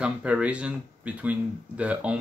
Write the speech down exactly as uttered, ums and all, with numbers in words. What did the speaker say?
Comparison between the home.